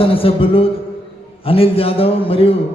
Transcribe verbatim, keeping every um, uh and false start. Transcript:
శాసనసభ్యులు అనిల్ జాదవ్ మరియు.